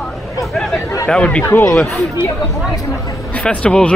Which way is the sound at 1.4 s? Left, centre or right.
Left.